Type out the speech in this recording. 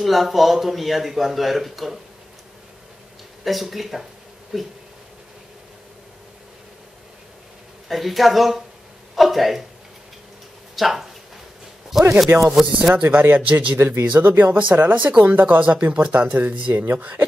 La foto mia di quando ero piccolo. Adesso clicca qui. Hai cliccato? Ok. Ciao. Ora che abbiamo posizionato i vari aggeggi del viso, dobbiamo passare alla seconda cosa più importante del disegno, e